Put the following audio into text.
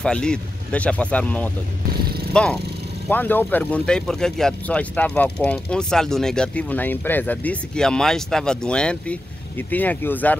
Falido, deixa passar moto. Bom, quando eu perguntei por que que a pessoa estava com um saldo negativo na empresa, disse que a mãe estava doente e tinha que usar.